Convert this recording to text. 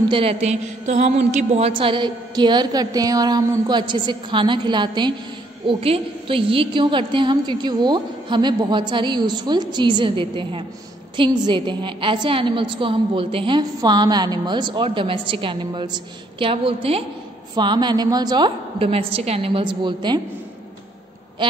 रहते हैं, तो हम उनकी बहुत सारे केयर करते हैं और हम उनको अच्छे से खाना खिलाते हैं। ओके, तो ये क्यों करते हैं हम? क्योंकि वो हमें बहुत सारी यूज़फुल चीज़ें देते हैं, थिंग्स देते हैं। ऐसे एनिमल्स को हम बोलते हैं फार्म एनिमल्स और डोमेस्टिक एनिमल्स। क्या बोलते हैं? फार्म एनिमल्स और डोमेस्टिक एनिमल्स बोलते हैं।